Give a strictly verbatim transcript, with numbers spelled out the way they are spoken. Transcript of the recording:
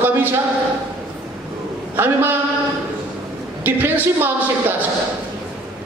कमी छ, हामीमा डिफेन्सिभ मानसिकता छ।